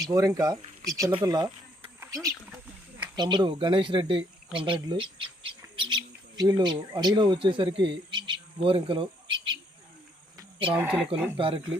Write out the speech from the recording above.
గోరింక, ఈ చిన్నపిల్ల, తమ్ముడు గణేష్ రెడ్డి కొండరెడ్లు. వీళ్ళు అడవిలో వచ్చేసరికి గోరింకలు, రామచిలుకలు, ప్యారెట్లు.